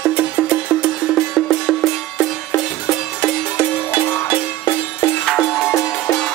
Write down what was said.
(no speech)